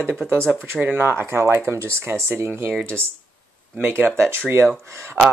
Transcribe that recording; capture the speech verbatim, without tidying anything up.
Whether to put those up for trade or not. I kind of like them just kind of sitting here, just making up that trio. Uh,